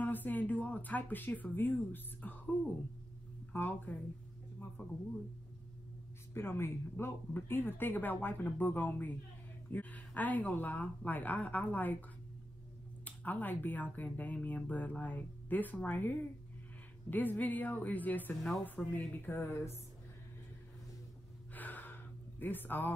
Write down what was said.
What I'm saying? Do all type of shit for views. Who? Oh, okay. Motherfucker would. Spit on me. Blow. Even think about wiping a book on me. I ain't gonna lie. Like, I like Bianca and Damien, but like this one right here, this video is just a no for me because it's all.